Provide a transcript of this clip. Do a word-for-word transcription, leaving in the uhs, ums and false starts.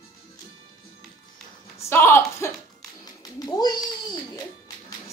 Stop! Boy!